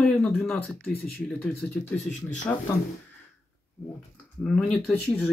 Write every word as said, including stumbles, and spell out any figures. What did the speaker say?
Наверное, двенадцать тысяч или тридцатитысячный Шептон. Вот. Но не точить же.